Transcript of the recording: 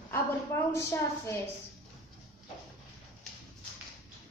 Aber Paul Schaffes.